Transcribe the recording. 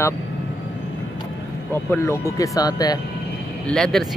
आप प्रॉपर लोगों के साथ है, लेदर।